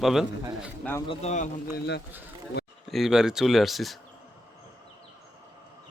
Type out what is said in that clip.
পাবেন। না, আমরা তো আলহামদুলিল্লাহ। এই বাড়ি চলে আসছি।